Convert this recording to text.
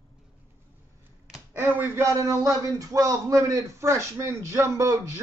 And we've got an 11-12 limited freshman jumbo